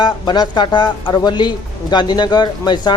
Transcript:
Banaskantha, Aravalli, Gandhinagar, Mehsana.